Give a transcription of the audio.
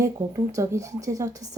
공통적인 신체적 특성.